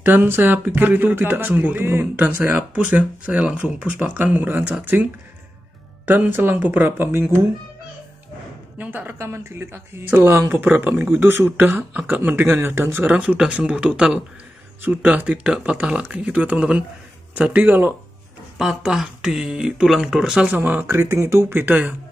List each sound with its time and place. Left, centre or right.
0.0 s speech: right
6.0 s speech: right
8.7 s speech: right
13.0 s speech: centre
18.6 s speech: centre
20.4 s speech: right